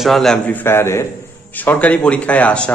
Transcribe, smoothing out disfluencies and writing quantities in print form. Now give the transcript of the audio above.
অ্যাম্পলিফায়ারের সরকারি পরীক্ষায় আসা।